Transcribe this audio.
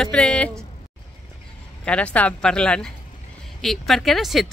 Després. Que ara estàvem parlant. I per què ha de ser?